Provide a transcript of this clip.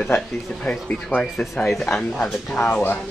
It's actually supposed to be twice the size and have a tower.